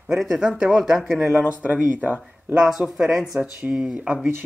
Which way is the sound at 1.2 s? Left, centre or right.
Right.